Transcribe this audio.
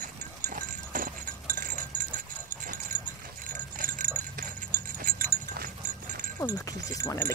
Oh, look, he's just wanted to